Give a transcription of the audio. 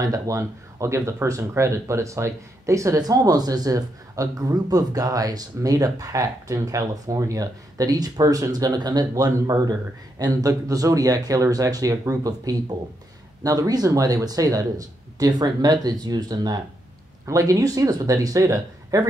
That one, I'll give the person credit, but it's like, they said it's almost as if a group of guys made a pact in California that each person's going to commit one murder, and the Zodiac Killer is actually a group of people. Now, the reason why they would say that is different methods used in that. Like, and you see this with Eddie Seda. Every